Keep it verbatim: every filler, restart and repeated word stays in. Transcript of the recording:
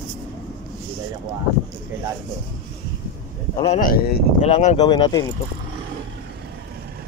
Hindi na ako aasok kay Lando. Wala na eh, kailangan gawin natin ito.